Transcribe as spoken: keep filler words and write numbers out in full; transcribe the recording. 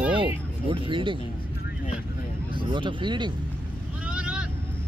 Oh, good fielding. What a fielding.